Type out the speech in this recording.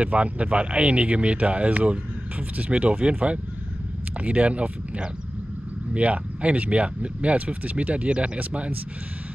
Das waren einige Meter, also 50 Meter auf jeden Fall. Die dann auf, ja, mehr, eigentlich mehr, mehr als 50 Meter, die dann erstmal ins